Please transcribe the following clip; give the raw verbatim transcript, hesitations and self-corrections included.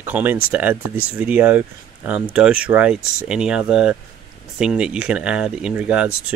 Comments to add to this video, um, dose rates, any other thing that you can add in regards to.